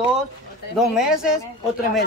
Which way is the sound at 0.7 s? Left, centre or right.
Centre.